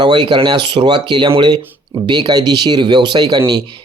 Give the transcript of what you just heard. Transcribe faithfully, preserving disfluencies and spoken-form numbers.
कारवाई करण्यास सुरुवात केल्यामुळे बेकायदेशीर व्यावसायिकांनी.